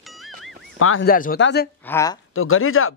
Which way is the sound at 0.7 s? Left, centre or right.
Left.